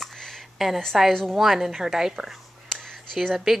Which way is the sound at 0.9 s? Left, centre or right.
Centre.